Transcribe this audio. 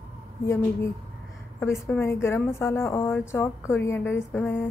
Yummy भी। अब इस पर मैंने गरम मसाला और चॉप कोरिएंडर इस पर मैंने।